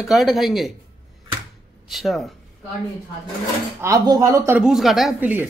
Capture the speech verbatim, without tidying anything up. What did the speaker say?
Curd खाएंगे? अच्छा आप वो खा लो, तरबूज काटा है आपके लिए।